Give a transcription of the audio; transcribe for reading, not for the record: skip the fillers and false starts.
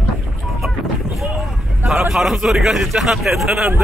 바람 소리가 진짜 대단한데?